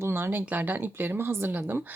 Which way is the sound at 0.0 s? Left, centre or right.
Right.